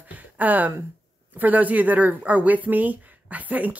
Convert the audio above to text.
For those of you that are with me, I thank